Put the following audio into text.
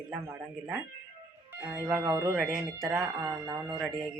ಇಲ್ಲ, ಮಾಡೋಂಗಿಲ್ಲ. ಇವಾಗ ಅವರು ರೆಡಿಯಾಗಿ ನಿಂತಾರ, ನಾವು ರೆಡಿಯಾಗಿ.